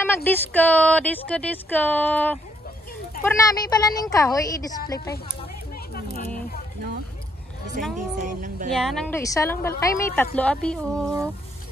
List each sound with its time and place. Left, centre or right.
0.0 s a woman's voice: centre
7.8 s speech: right
8.2 s a sound: right
8.7 s speech: centre